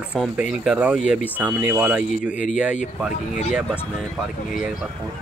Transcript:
Platform पे इन कर रहा हूँ। ये अभी सामने वाला ये जो एरिया है ये पार्किंग एरिया है। बस मैं पार्किंग एरिया के पास पहुँच।